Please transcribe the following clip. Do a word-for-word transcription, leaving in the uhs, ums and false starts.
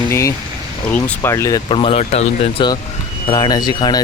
त्यांनी रूम्स पाडलेले आहेत, पण मला वाटतं अजून त्यांचं राहण्याची खाण्याची.